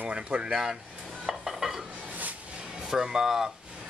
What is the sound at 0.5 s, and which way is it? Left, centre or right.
Speech, centre.